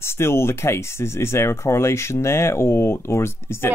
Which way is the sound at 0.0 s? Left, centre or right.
Left.